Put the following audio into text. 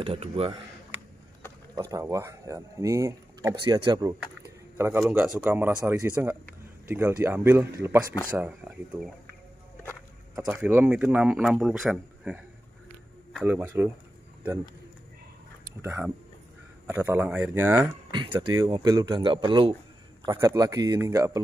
Ada dua pas bawah ya. Ini opsi aja bro, karena kalau nggak suka merasa risih aja nggak, tinggal diambil dilepas bisa, nah, gitu. Kaca film itu 60%. Halo mas bro, dan udah ada talang airnya, jadi mobil udah nggak perlu ragat lagi, ini nggak perlu.